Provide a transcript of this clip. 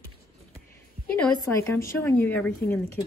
You know, it's like I'm showing you everything in the kitchen.